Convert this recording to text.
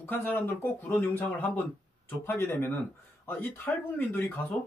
북한 사람들 꼭 그런 영상을 한번 접하게 되면은 이 탈북민들이 가서